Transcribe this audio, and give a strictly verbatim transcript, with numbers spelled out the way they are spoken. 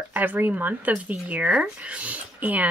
Every month of the year. And